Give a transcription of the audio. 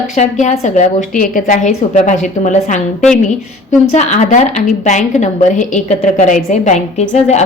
लक्षात घ्या, सगळ्या गोष्टी एकच आहे. सोप्या भाषेत तुम्हाला सांगते मी. तुमचा आधार आणि बँक नंबर हे एकत्र करायचे आहे. बँकेचं जे